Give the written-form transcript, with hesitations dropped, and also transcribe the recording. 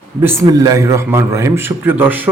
বিসমিল্লাহির রহমান রহিম। সুপ্রিয় দর্শক,